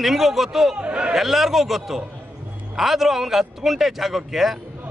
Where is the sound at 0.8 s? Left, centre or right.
Centre.